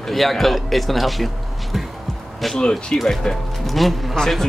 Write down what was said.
Yeah, because it's going to help you. That's a little cheat right there. Since